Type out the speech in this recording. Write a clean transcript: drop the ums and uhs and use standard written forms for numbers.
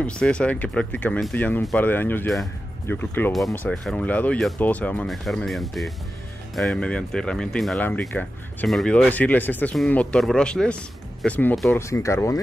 Ustedes saben que prácticamente ya en un par de años ya yo creo que lo vamos a dejar a un lado y ya todo se va a manejar mediante herramienta inalámbrica. Se me olvidó decirles, este es un motor brushless, es un motor sin carbón.